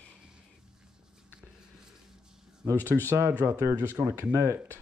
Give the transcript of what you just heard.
Those two sides right there are just going to connect.